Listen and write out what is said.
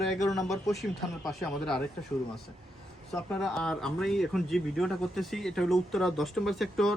11 নম্বর পশ্চিম থানার পাশে আমাদের আরেকটা শোরুম আছে। সো আপনারা, আর আমরা এখন যে ভিডিওটা করতেছি এটা হলো উত্তরা 10 নম্বর সেক্টর।